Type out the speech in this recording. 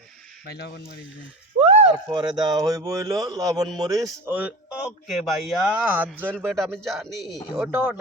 ভাই লবণ মরিচ দেন। তারপরে দেওয়া হইব হইলো লবণ মরিচ। ওকে ভাইয়া, হাত জ্বলবে এটা আমি জানি, ওটা।